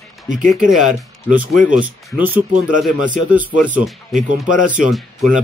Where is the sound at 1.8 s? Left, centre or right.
Centre.